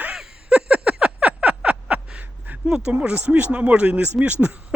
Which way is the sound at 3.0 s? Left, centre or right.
Right.